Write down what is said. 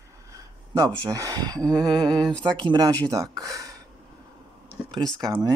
Dobrze, w takim razie tak. Pryskamy.